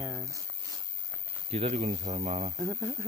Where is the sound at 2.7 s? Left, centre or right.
Right.